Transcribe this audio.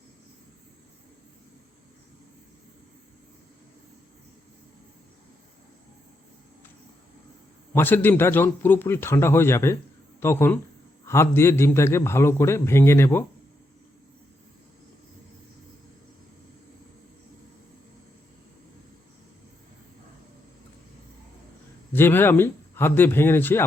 মাছের ডিমটা যখন পুরোপুরি ঠান্ডা হয়ে যাবে তখন হাত দিয়ে ডিমটাকে ভালো করে ভেঙে নেব। যেভাবে আমি হাত দিয়ে ভেঙে নিচ্ছি,